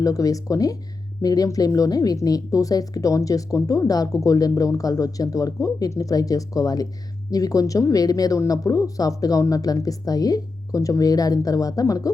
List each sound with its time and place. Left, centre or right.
0.0 s speech: left